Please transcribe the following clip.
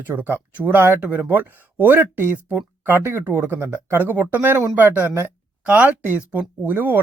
ഒഴിച്ചു കൊടുക്കാം. ചൂടായിട്ട് വരുമ്പോൾ 1 ടീസ്പൂൺ കടുക് ഇട്ട് കൊടുക്കുന്നുണ്ട്. കടുക് പൊട്ടുന്നതിന് മുൻപായിട്ട് തന്നെ 1/4 ടീസ്പൂൺ ഉലുവ.